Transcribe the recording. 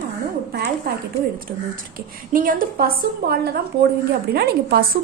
நானும் ஒரு பால் பாக்கெட்டும் எடுத்துகிட்டு வந்து வச்சுருக்கேன். நீங்கள் வந்து பசும்பாலில் தான் போடுவீங்க அப்படின்னா நீங்கள் பசும்